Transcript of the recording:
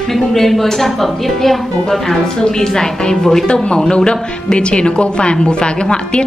Mình cùng đến với sản phẩm tiếp theo, một con áo sơ mi dài tay với tông màu nâu đậm. Bên trên nó có một vài cái họa tiết.